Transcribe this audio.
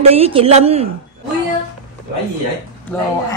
Đi với chị Linh. Lấy gì vậy? Đồ.